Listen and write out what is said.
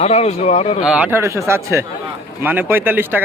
1800 চাচ্ছে, মানে 45 টাকা।